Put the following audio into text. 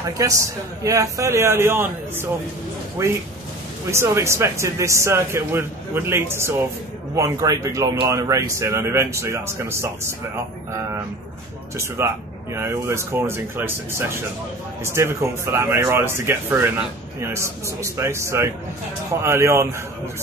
I guess, yeah, fairly early on, sort of, we sort of expected this circuit would lead to sort of one great big long line of racing, and eventually that's going to start to split up. Just with that, you know, all those corners in close succession, it's difficult for that many riders to get through in that, you know, sort of space. So quite early on,